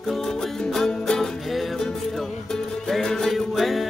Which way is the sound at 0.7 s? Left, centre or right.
Centre.